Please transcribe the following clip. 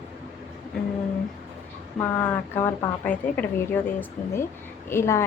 మా అక్క వాళ్ళ పాప అయితే ఇక్కడ వీడియో తీస్తుంది. ఇలా.